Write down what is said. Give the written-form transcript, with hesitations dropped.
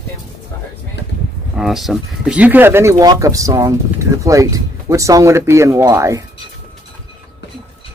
Family inspires me. Awesome. If you could have any walk-up song to the plate, what song would it be and why?